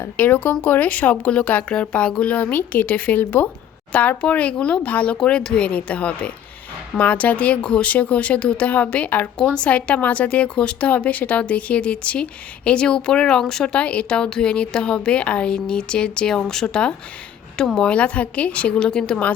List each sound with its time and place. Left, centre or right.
0.2 s a woman's voice: left
2.3 s a woman's voice: left; by 13.8 s centre
13.8 s a woman's voice: left